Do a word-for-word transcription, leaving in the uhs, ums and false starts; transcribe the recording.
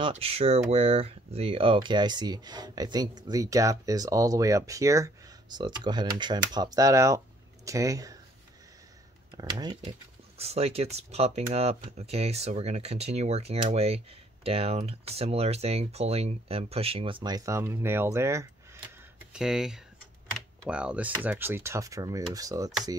Not sure where the, oh, okay, I see. I think the gap is all the way up here. So let's go ahead and try and pop that out. Okay. All right, it looks like it's popping up. Okay, so we're gonna continue working our way down. Similar thing, pulling and pushing with my thumbnail there. Okay. Wow, this is actually tough to remove, so let's see.